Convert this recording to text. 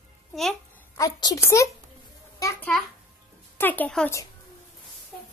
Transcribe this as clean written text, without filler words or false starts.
Nie? A chipsy? Jaka? Takie, chodź.